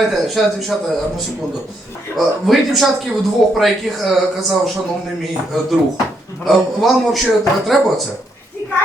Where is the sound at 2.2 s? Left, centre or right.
Centre.